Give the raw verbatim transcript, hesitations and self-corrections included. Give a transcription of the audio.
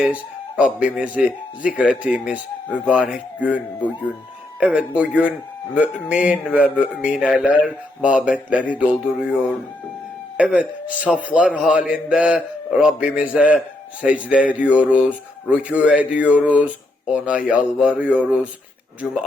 Rabbimizi zikrettiğimiz mübarek gün bugün. Evet, bugün mümin ve mümineler mabetleri dolduruyor. Evet, saflar halinde Rabbimize secde ediyoruz, rükû ediyoruz, ona yalvarıyoruz. Cuma